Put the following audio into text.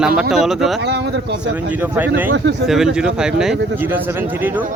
নাম্বারটা বলো দাদা। 7059। 7059। 0732।